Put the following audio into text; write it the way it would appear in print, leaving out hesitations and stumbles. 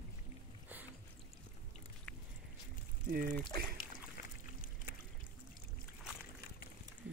एक।